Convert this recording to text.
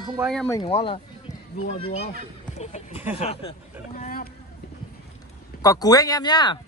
Không có anh em mình đúng không là đùa đùa. Quả cuối anh em nhá.